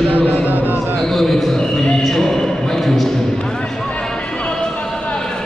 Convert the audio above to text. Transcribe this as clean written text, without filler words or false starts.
Готовится Фомичев, Матюшкин.